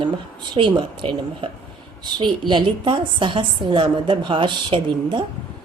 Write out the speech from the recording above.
ನಮಃ. ಶ್ರೀಮಾತ್ರೆ ನಮಃ. ಶ್ರೀ ಲಲಿತಾ ಸಹಸ್ರನಾಮದ ಭಾಷ್ಯದಿಂದ.